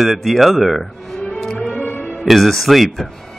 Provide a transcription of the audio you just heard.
That the other is asleep.